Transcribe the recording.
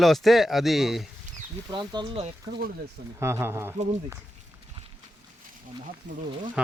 వస్తే అది ఈ ప్రాంతాల్లో ఎక్కడ కూడా లేదు స్వామి. అట్లా ఉంది. ఆ మహాత్ముడు.